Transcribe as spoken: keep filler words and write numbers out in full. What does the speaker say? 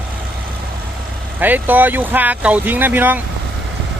ไถต่อยูคาเก่าทิ้งนะพี่น้อง